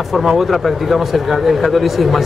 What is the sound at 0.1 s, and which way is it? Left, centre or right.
Speech, centre.